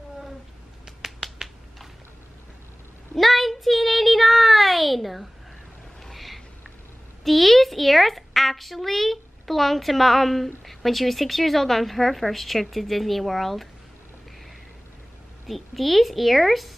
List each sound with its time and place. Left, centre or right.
0.8 s finger snapping: centre
3.2 s child singing: centre
6.1 s a sound: centre
7.2 s a woman's voice: centre
15.4 s a woman's voice: centre